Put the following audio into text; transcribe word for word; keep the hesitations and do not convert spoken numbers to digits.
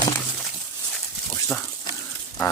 봅시다.